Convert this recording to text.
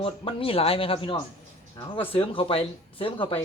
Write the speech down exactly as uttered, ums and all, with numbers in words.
มันมีหลายไหมครับพี่น้อง อ่าเขาก็เสริมเข้าไปเสริมเข้าไป